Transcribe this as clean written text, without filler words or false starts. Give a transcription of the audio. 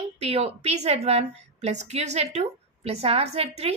PZ1 plus QZ2 plus RZ3.